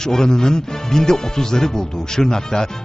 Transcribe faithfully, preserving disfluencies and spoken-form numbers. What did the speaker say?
Oranının binde otuzları bulduğu Şırnak'ta.